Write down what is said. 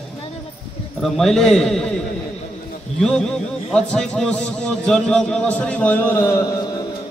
र मैले यो अक्षय कोषको जन्म कसरी भयो र।